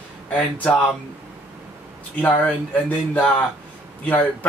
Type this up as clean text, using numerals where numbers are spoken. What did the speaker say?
And, you know, and then, you know,